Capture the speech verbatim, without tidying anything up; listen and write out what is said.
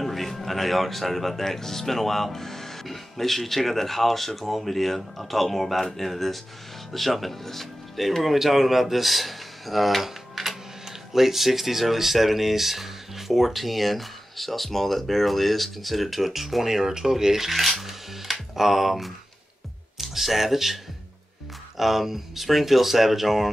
Review. I know y'all are excited about that because it's been a while. Make sure you check out that Hollister cologne video. I'll talk more about it at the end of this. Let's jump into this. Today we're gonna be talking about this uh, late sixties, early seventies, four ten. See how small that barrel is, considered to a twenty or a twelve gauge. Um, Savage. Um, Springfield Savage Arms.